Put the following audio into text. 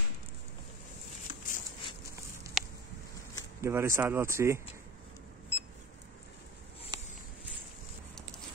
92,3.